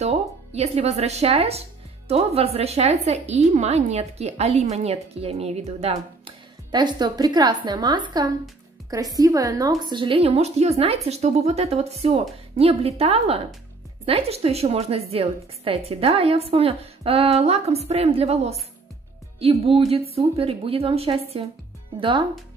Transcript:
То, если возвращаешь, то возвращаются и монетки, али монетки, я имею в виду, да. Так что прекрасная маска, красивая, но, к сожалению, может ее, знаете, чтобы вот это вот все не облетало, знаете, что еще можно сделать, кстати? Да, я вспомнила, лаком, спреем для волос. И будет супер, и будет вам счастье. Да.